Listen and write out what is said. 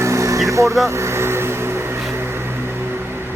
Gidip orada.